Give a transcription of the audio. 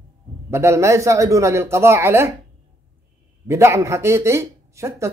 بدل ما يساعدونا للقضاء عليه بدعم حقيقي، شتتوا.